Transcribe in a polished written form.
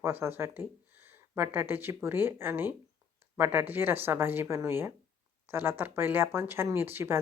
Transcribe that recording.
उपवासासाठी बटाट्याची पुरी आणि बटाट्याची रस्सा भाजी बनवूया. चला तर पहिले आपण छान मिरची.